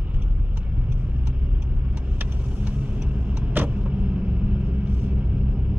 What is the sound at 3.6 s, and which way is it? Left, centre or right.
Vehicle, right.